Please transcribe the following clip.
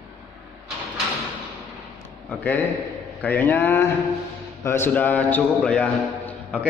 Oke, kayaknya sudah cukup lah ya. Oke.